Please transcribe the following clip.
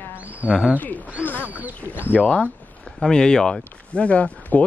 嗯哼。他们哪有科举啊？有啊，他们也有那个国。